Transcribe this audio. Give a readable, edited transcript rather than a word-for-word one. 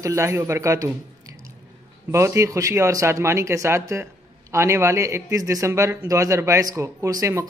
वबरकातुहू। बहुत ही खुशी और शादमानी के साथ आने वाले 31 दिसंबर 2022 को उर्स।